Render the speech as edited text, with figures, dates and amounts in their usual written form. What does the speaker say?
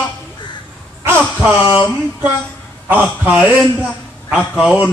Akaamka akaenda akaona.